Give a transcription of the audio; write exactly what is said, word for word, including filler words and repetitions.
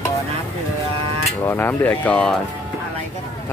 รอน้ำเดือด รอน้ำเดือดก่อน อะไรก็